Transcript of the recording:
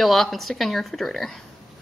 Peel off and stick on your refrigerator.